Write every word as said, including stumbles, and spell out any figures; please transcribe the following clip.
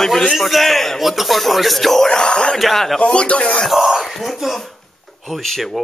What is that? What the fuck was that? Is going on? Oh my god. What the fuck? What the? Holy shit, what?